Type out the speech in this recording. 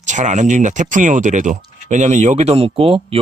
잘 안 움직입니다. 태풍이 오더라도. 왜냐면 여기도 묻고.